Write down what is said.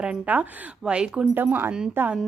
వైకుంఠము అంత.